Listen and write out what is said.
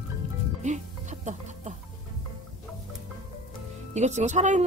탔다, 탔다. 이거 지금 살아있는.